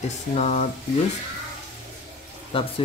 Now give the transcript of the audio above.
Is not used. Tab.